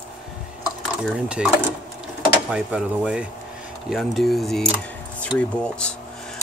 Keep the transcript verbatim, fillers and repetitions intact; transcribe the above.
Your intake pipe out of the way. You undo the three bolts.